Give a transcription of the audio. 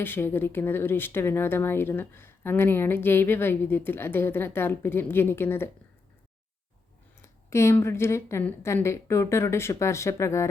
ശേഖരിക്കുന്നത് ഒരു ഇഷ്ടവിനോദമായിരുന്നു. അങ്ങനെയാണ് ജൈവവൈവിധ്യത്തിൽ അദ്ദേഹത്തിന് താൽപര്യം ജനിക്കുന്നത്. കേംബ്രിഡ്ജിലെ തന്റെ ട്യൂട്ടറുടെ ശുപാർശ പ്രകാരം.